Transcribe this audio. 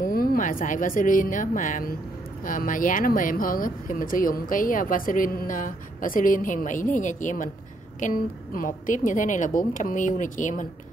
Muốn mà xài Vaseline á, mà giá nó mềm hơn á, thì mình sử dụng cái Vaseline hàng Mỹ này nha chị em mình. Cái một tiếp như thế này là 400 ml này chị em mình.